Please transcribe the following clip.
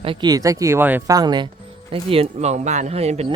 ตะกี้เว้าให้ฟังแหน่ ตะกี้หม่องบ้านเฮานี่มันเป็น